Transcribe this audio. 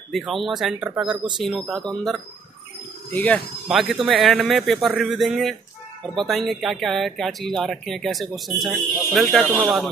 दिखाऊंगा सेंटर पर अगर कुछ सीन होता है तो अंदर, ठीक है। बाकी तुम्हें एंड में पेपर रिव्यू देंगे और बताएंगे क्या क्या है, क्या चीज़ आ रखी है, कैसे क्वेश्चन हैं। मिलता है तुम्हें बाद में।